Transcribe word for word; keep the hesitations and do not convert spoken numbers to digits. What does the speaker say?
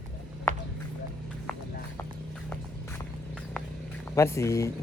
มันสิ